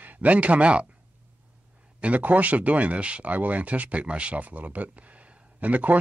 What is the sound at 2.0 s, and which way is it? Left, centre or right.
Speech, right.